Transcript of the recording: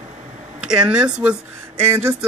And this was, and just